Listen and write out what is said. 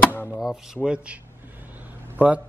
On-off switch, but